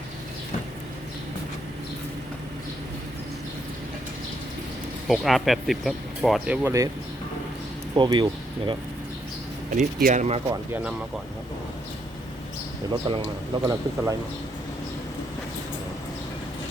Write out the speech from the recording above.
6R80 ครับ Ford Everest 4 wheel นะครับ อันนี้เกียร์มาก่อน เกียร์นำมาก่อนครับ เดี๋ยวรถกำลังมา รถกำลังขึ้นสไลด์มา